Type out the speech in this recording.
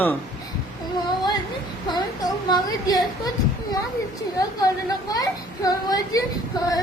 মা বলছে, আমি তো মাকে জিজ্ঞেস করছি, মা ছিল করে না কয়। আমি বলছি।